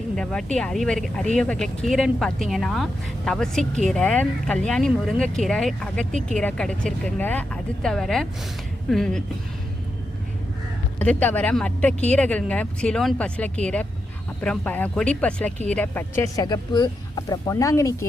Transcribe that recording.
இந்த வாட்டி அரிய வகை கீரைன்னு பார்த்தீங்கன்னா தவசிக்கீரை, கல்யாணி முருங்கைக்கீரை, அகத்திக்கீரை கிடச்சிருக்குங்க. அது தவிர மற்ற கீரைகள்ங்க, சிலோன் பசலைக்கீரை, அப்புறம் கொடி பசலைக்கீரை, பச்சை சிகப்பு, அப்புறம் பொன்னாங்கண்ணி.